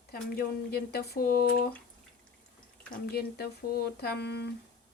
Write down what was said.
ทำเย็นตาโฟ ทำเย็นตาโฟทำ